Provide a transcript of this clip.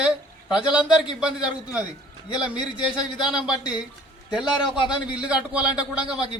ప్రజలందరికీ ఇబ్బంది జరుగుతున్నది. ఇలా మీరు చేసే విధానం బట్టి తెల్లారి ఒక అతనికి ఇల్లు కట్టుకోవాలంటే కూడా మాకు.